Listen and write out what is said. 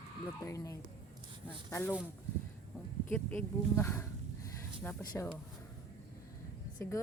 Blue turnip. Na talong. Oh, cute kay bunga. Napa siya oh. Siguro.